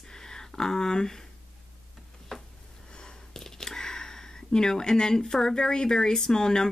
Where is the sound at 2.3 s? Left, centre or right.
Centre.